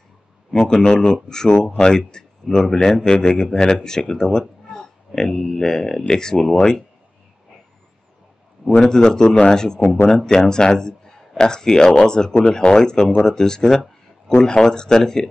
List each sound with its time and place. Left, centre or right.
0.5 s speech: centre
8.6 s speech: centre